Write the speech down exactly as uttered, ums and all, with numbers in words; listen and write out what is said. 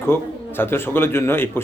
শিক্ষক, ছাত্র সকলের জন্য এই।